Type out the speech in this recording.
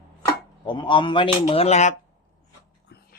ผมออมไว้นี่เหมือนแล้วครับ